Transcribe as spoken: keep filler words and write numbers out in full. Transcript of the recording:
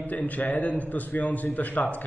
Entscheidend, dass wir uns in der Stadt